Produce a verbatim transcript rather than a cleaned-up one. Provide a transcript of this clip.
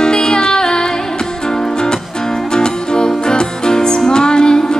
Be alright. Woke up this morning.